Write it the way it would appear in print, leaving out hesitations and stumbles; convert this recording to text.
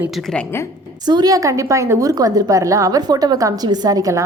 இருக்கிறாங்க. சூர்யா கண்டிப்பா இந்த ஊருக்கு வந்திருப்பாருல, அவர் போட்டோவை காமிச்சு விசாரிக்கலாம்.